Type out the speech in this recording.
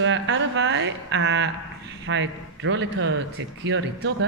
Kua ara vai a Hydraulico te kiore toka.